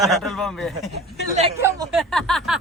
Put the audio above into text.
Petrol pump.